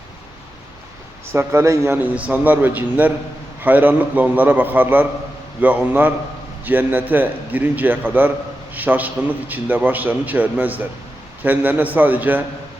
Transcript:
Sekaleyn yani insanlar ve cinler hayranlıkla onlara bakarlar ve onlar cennete girinceye kadar şaşkınlık içinde başlarını çevirmezler. Kendilerine sadece